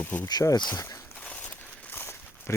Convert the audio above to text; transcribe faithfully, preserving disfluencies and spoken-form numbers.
Получается.